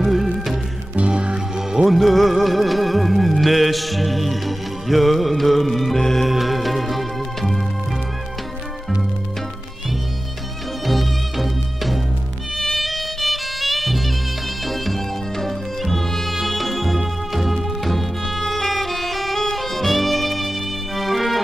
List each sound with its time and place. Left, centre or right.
0.0 s music: centre
0.9 s music: right
1.9 s music: centre
10.9 s music: centre